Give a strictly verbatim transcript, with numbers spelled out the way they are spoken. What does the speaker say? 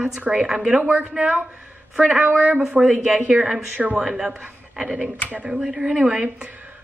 That's great. I'm gonna work now for an hour before they get here. I'm sure we'll end up editing together later anyway.